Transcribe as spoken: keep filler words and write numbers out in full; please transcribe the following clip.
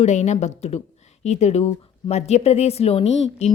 భక్తుడు. ఇతడు మధ్యప్రదేశ్లోని.